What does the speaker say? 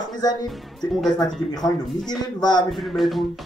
می‌زنید که اون قسمتی که می‌خواین رو می‌گیرین و می‌تونید بهتون.